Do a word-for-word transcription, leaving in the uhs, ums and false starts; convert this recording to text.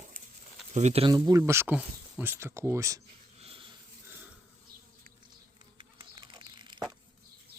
Повітряну бульбашку. Ось таку ось.